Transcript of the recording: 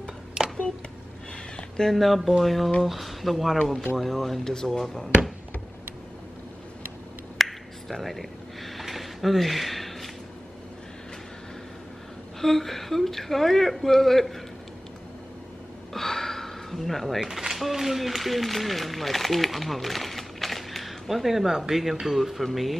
Boop. Then they'll boil, the water will boil and dissolve them. Stuff like that. Okay. I'm tired, but like, I'm not like, oh, I need to be in bed. I'm like, oh, I'm hungry. One thing about vegan food for me